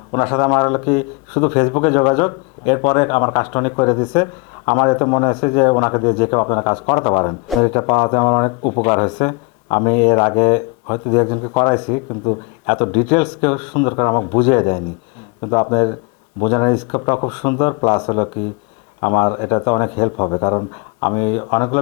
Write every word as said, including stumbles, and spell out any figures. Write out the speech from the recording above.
ওনার সাথে আমার হলো কি শুধু ফেসবুকে যোগাযোগ, এরপরে আমার কাজটা উনি করে দিছে। আমার এতে মনে হয়েছে যে ওনাকে দিয়ে যে কেউ আপনারা কাজ করাতে পারেন। এটা পাওয়াতে আমার অনেক উপকার হয়েছে। আমি এর আগে হয়তো দু একজনকে করাইছি, কিন্তু এত ডিটেলস কেউ সুন্দর করে আমাকে বুঝিয়ে দেয়নি। কিন্তু আপনার বোঝানোর স্কোপটা খুব সুন্দর, প্লাস হলো কি আমার এটাতে অনেক হেল্প হবে, কারণ আমি অনেকগুলো।